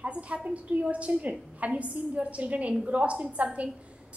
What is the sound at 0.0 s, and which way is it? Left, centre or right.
A woman's voice, right.